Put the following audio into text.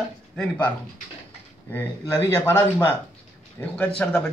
Δεν υπάρχουν. Δηλαδή, για παράδειγμα, έχω κάτι 45.